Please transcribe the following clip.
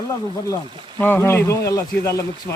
ಎಲ್ಲ ಅದು ಬರಲ್ಲ ಅಂತ. ಇದು ಎಲ್ಲ ಸೀದಾ ಎಲ್ಲ ಮಿಕ್ಸ್.